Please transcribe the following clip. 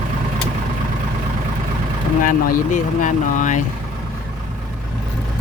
ทำงานหน่อยยินดีทำงานหน่อย